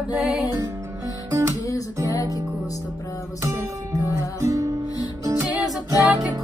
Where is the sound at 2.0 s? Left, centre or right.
Left.